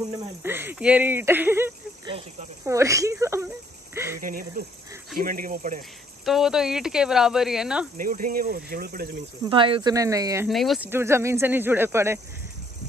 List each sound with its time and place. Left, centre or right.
0.4 s speech: centre
4.2 s speech: right
6.2 s speech: centre
8.0 s speech: right
9.5 s speech: right
10.5 s speech: centre